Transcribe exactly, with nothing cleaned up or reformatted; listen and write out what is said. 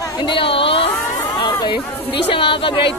Hindi, oo. Okay. Hindi siya makapag-ride.